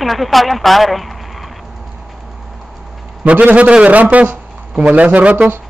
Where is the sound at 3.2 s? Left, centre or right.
Right.